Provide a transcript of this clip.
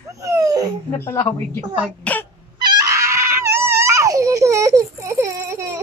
Napalawig yung pag.